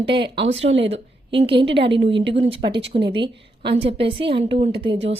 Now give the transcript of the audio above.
అంటే అవసరం లేదు, ఇంకేంటి డాడీ నువ్వు ఇంటి గురించి పట్టించుకునేది అని చెప్పేసి అంటూ ఉంటుంది.